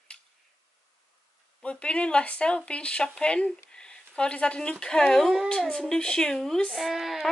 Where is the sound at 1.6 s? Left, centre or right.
Left.